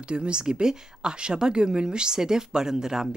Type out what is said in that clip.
Gördüğümüz gibi ahşaba gömülmüş sedef barındıran.